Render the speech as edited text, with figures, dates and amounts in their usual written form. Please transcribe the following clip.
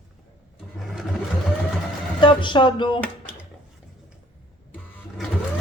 Do przodu.